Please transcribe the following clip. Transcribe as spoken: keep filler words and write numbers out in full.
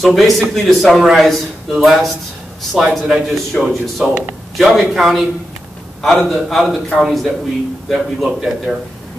So basically, to summarize the last slides that I just showed you, so Geauga County, out of the, out of the counties that we, that we looked at there,